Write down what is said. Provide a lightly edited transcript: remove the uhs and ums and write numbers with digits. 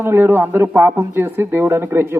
లేడు, అందరూ పాపం చేసి దేవుడు అనుగ్రహించే.